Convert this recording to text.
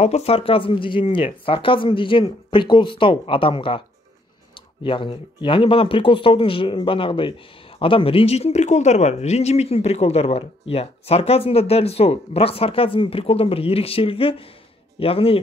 Жалпы сарказм деген не? Сарказм деген прикол ұстау адамға. Яғни бана прикол ұстаудың банағыдай адам ренжитін приколдар бар, ренжімейтін приколдар бар. Иә, сарказм да дәл сол. Бірақ сарказм приколдан бір ерекшелігі, яғни.